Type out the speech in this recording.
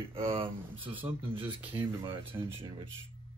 So something just came to my attention, which